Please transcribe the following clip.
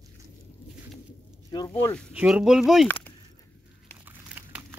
Sure ball. Sure ball, boy.